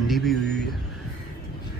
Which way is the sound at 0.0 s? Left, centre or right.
Centre.